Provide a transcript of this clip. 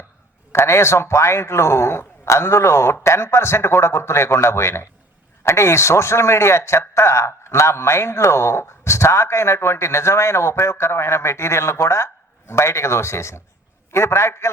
కనీసం పాయింట్లు అందులో 10% కూడా గుర్తు లేకుండా పోయినాయి. అంటే ఈ సోషల్ మీడియా చెత్త నా మైండ్లో స్టాక్ అయినటువంటి నిజమైన ఉపయోగకరమైన మెటీరియల్ను కూడా బయటికి దోసేసింది. ఇది ప్రాక్టికల్.